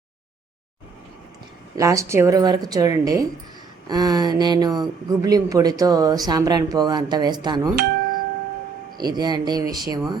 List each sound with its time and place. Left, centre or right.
1.7 s speech: centre
9.0 s speech: centre